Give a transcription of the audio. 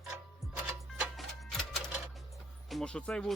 Тому що цей вузол.